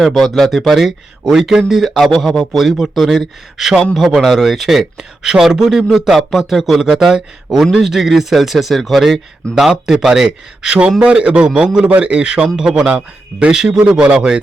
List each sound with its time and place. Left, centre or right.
0.0 s a man's voice: centre; by 12.5 s right
12.5 s a man's voice: centre